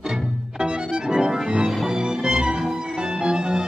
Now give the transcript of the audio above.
(no speech)